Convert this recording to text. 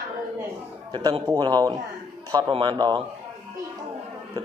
ទៅតឹងពោះរហូតថត់ប្រហែលដង?